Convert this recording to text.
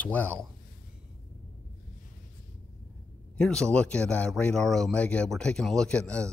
Well. Here's a look at Radar Omega. We're taking a look at